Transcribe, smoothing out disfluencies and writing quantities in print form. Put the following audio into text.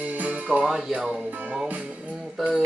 Có dầu mong tơ.